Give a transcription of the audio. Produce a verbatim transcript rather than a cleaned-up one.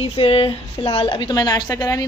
फिर फ़िलहाल अभी तो मैं नाश्ता करा नहीं।